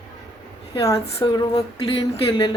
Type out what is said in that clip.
हे आज सर्व क्लीन केलेलं.